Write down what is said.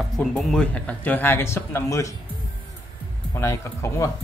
Full 40 hoặc là chơi hai cái sub 50. Con này cực khủng rồi.